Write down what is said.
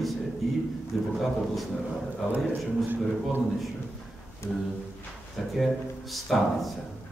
І депутат обласної ради. Але я чомусь переконаний, що таке станеться.